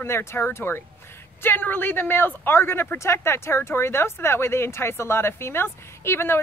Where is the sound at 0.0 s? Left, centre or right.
Left.